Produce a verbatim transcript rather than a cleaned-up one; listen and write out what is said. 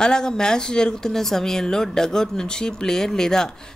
అలాగా మ్యాచ్ జరుగుతున్న సమయంలో డగౌట్ నుంచి ప్లేయర్ లేదా